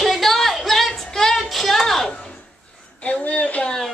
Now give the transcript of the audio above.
Tonight, let's get some. And we're.